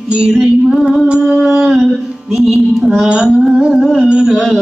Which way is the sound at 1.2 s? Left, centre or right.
Centre.